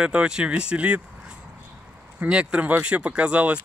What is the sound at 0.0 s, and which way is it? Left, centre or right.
Speech, centre.